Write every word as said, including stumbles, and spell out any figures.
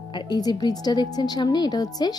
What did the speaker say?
আর এই যে ব্রিজটা দেখছেন সামনে, এটা হচ্ছে।